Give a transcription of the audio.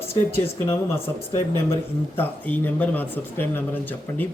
Subscribe చేసుకున్నాము, మా subscribe number ఇంత, ఈ నెంబర్ మా సబ్స్క్రైబ్ నెంబర్ అని చెప్పండి.